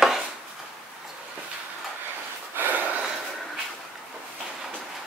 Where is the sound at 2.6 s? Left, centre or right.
Right.